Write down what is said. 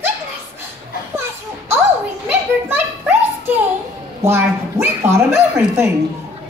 Goodness, why, you all remembered my birthday. Why, we thought of everything.